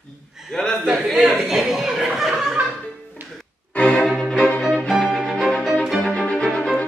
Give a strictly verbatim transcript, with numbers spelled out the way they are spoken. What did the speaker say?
Yeah, let's start. Begin, begin, begin.